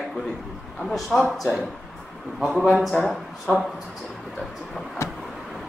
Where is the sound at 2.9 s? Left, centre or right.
Centre.